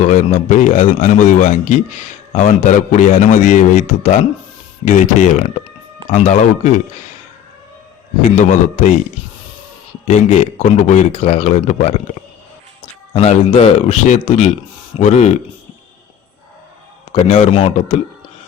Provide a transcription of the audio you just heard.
துறையிடம் போய் அனுமதி வாங்கி அவன் தரக்கூடிய அனுமதியை வைத்துத்தான் இதை செய்ய வேண்டும். அந்த அளவுக்கு இந்து மதத்தை எங்கே கொண்டு போயிருக்கிறார்கள் என்று பாருங்கள். ஆனால் இந்த விஷயத்தில் ஒரு கன்னியாகுமரி மாவட்டத்தில்